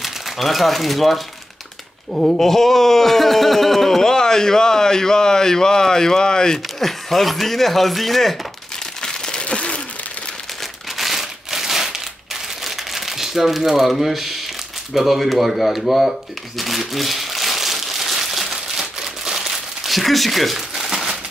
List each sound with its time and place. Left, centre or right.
0.0 s speech: centre
9.0 s crumpling: centre
11.0 s crumpling: centre
15.0 s a sound: centre
20.7 s crumpling: centre